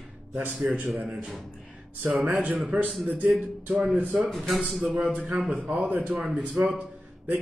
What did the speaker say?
That spiritual energy. So imagine the person that did Torah and mitzvot and comes to the world to come with all their Torah and mitzvot. They